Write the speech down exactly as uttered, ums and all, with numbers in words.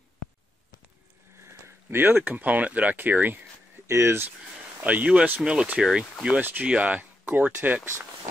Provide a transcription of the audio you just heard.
The other component that I carry is a U S military, U S G I Gore-Tex.